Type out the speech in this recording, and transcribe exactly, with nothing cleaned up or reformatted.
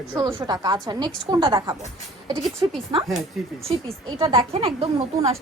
ষোলোশো টাকা। আচ্ছা, নেক্সট কোনটা দেখাবো? এটা কি থ্রি পিস না? হ্যাঁ, three piece. Three piece. এটা দেখেন, একদম নতুন।